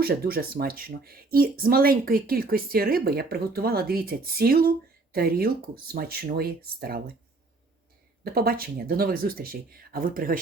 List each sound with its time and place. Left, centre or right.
0.0 s speech: right
8.2 s speech: right